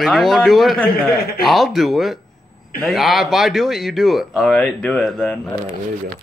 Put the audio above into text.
And you won't do it? I'll do it. No, you If I do it, you do it. All right, do it then. All right, there you go.